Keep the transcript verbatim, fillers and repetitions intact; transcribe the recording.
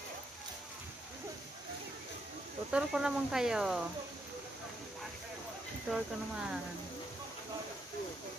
Tutur ko naman kayo. Tutur ko naman.